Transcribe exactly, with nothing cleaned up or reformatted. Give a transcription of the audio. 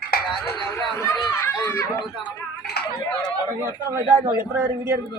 എത്ര ഇതായിരുന്നു, എത്ര പേര് വീഡിയോ എടുക്കുന്നു?